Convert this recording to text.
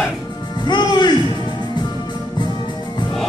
Groei!